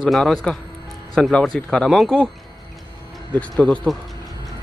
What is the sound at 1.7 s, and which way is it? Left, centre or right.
Speech, centre.